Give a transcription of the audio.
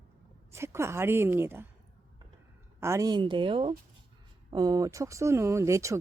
세코 아리입니다. 아리인데요. 촉수는 4촉.